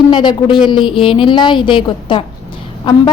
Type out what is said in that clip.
ಚಿನ್ನದ ಗುಡಿಯಲ್ಲಿ ಏನೆಲ್ಲ ಇದೆ ಗೊತ್ತಾ?